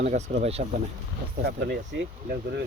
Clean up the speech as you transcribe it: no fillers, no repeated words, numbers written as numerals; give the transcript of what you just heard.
কাজ করো ভাই, সাবধানে, আস্তে আস্তে। সাবধানে আছি, লেন্স ধরে।